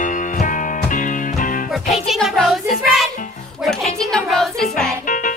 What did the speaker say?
We're painting the roses red. We're painting the roses red.